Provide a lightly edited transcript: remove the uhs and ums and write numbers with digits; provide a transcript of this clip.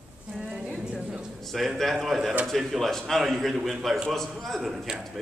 Tenuto. Say it that way, that articulation. I know you hear the wind players, well, that doesn't count to me.